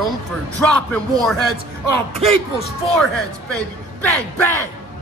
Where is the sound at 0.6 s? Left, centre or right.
Centre.